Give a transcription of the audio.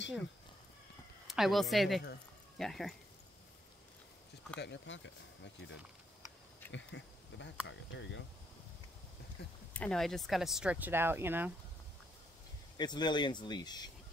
Too. I will say they... Yeah, here. Just put that in your pocket, like you did. The back pocket. There you go. I know, I just got to stretch it out, you know? It's Lillian's leash.